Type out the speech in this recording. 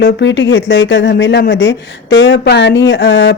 पीठ घेतलं एका घमेलामध्ये, ते पाणी.